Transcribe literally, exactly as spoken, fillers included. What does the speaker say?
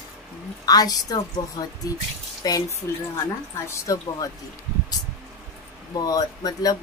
आज तो बहुत ही पेनफुल रहा ना, आज तो बहुत ही बहुत मतलब।